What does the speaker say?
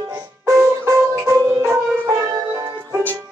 Не ходи до хати.